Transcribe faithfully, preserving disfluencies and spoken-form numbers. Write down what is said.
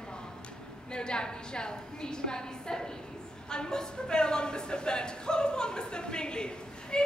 No doubt we shall meet him at the assemblies. I must prevail on Mister Bennet to call upon Mister Bingley.